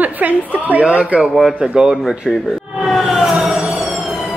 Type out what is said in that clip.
Want friends to play with? Bianca wants a golden retriever.